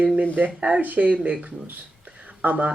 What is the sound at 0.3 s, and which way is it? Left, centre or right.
Speech, right.